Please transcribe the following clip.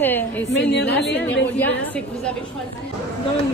Et celui-là, c'est Nérolia, c'est que vous avez choisi.